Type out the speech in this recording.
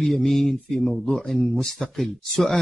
اليمين في موضوع مستقل. سؤال.